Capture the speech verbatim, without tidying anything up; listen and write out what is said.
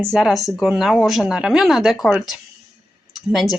Zaraz go nałożę na ramiona, dekolt będzie.